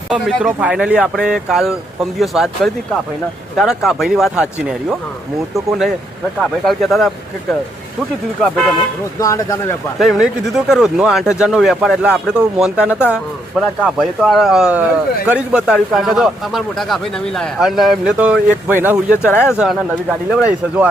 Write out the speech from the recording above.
મિત્રો, ફાઇનલી આપણે કાલ પમ દિવસ વાત કરી હતી કાભાઈના, તારા કાભાઈની વાત સાચી નહીં હો. હું તો કહું નહીં, કાભાઈ કાલ કહેતા હતા કે શું કીધું કાભાઈ તમે? રોજનો 8,000નો વેપાર. તો એમણે કીધું હતું કે રોજનો 8,000નો વેપાર, એટલે આપણે તો મોનતા નતા, પણ આ કાભાઈ તો આ કરી જ બતાવ્યું, કારણ કે જો અમારા મોટા કાભાઈ નવી લાયા. અને એમને તો એક ભાઈના હુડીએ ચડાયા છે અને નવી ગાડી લેવડાવી છે. જો.